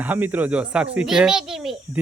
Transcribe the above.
હા મિત્રો, જો સાક્ષી કે ધીમે ધીમે.